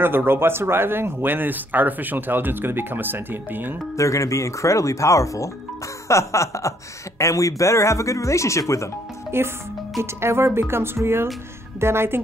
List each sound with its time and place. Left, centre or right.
0.0 s speech: right
3.9 s speech: left
9.3 s speech: right